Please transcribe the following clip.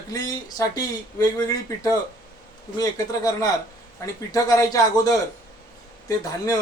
चकलीसाठी वेगवेगळी पिठं तुम्ही एकत्र करणार आणि पिठं करायच्या अगोदर ते धान्य.